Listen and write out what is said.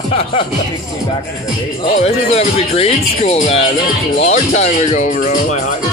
Takes me back to the days. Oh, this is when I was in grade school, man. That's a long time ago, bro.